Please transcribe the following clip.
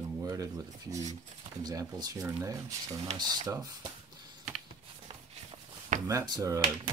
Worded with a few examples here and there, so nice stuff. The maps are a